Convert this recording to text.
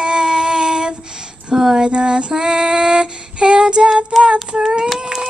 For the land of the free.